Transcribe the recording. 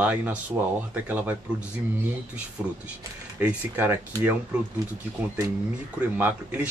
Aí na sua horta que ela vai produzir muitos frutos. Esse cara aqui é um produto que contém micro e macro. Ele